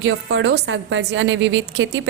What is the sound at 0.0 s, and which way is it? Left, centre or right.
A woman's voice, right.